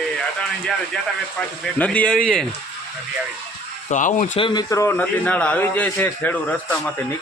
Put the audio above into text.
અટાણે જ્યારે જતા હોય પાછું બેક. નદી આવી જાય ને? નદી આવી. તો આવું છે મિત્રો, નદી નાળા આવી જાય છે, ખેડૂત રસ્તામાંથી.